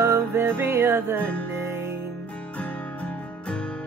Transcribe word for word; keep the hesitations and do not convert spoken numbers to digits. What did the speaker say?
Every other name.